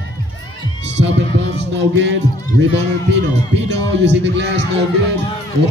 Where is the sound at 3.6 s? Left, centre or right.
Right.